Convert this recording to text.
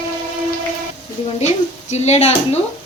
ఇదిగోండి జిల్లేడాకులు.